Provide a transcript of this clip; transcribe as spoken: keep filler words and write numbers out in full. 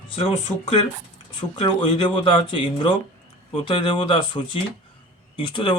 সেরকম শুক্রের শুক্রের অধিদেবতা হচ্ছে ইন্দ্র, প্রত্যয় দেবতা শচী, ইষ্টদেবতা।